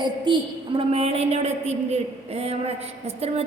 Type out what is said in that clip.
എത്തി, നമ്മുടെ മേളേന്റെ അവിടെ എത്തിയിട്ടുണ്ട്. നമ്മുടെ മിസ്റ്റർ.